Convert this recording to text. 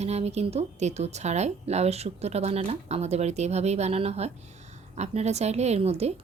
এখানে আমি কিন্তু তেঁতো ছাড়াই লাউয়ের শুক্তোটা বানালাম। আমাদের বাড়িতে এভাবেই বানানো হয়। আপনারা চাইলে এর মধ্যে